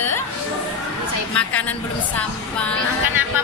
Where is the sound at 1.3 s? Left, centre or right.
Centre.